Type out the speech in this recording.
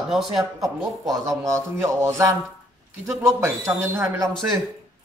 Theo xe cũng cặp lốp của dòng thương hiệu Gian, kích thước lốp 700 x 25C.